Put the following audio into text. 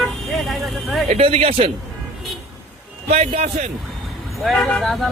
একটু এদিকে আসেন ভাই, একটু আসেন।